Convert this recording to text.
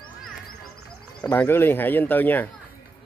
Các bạn cứ liên hệ với anh Tư nha.